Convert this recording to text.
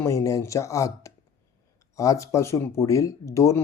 महिन्यांच्या आत, आजपासून पुढील 2.